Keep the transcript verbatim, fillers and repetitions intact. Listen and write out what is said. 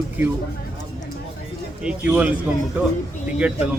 Q. ಈ Q ಅಲ್ಲಿ ನಿಂತ್ಕೊಂಡ್ಬಿಟ್ಟು ticket ತಗೊಂಡು.